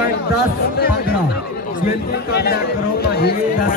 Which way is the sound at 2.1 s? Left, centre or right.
Left.